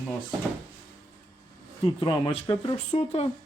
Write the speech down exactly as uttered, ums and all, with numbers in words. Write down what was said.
У нас тут рамочка триста.